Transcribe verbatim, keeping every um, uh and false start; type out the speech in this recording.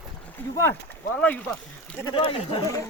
Yuva. Vallahi yuva. Yuva yuva.